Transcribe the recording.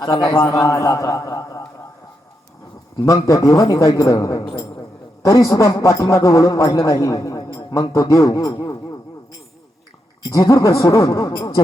चला बाण आणायला आता. मग त्या देवाने काय केलं? तरी सुद्धा पाठीमागं वळून पाहिलं नाही. मग तो देव जेजूरगड सोडून.